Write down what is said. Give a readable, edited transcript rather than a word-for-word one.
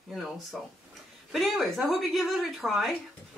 You know, so. But anyways, I hope you give it a try.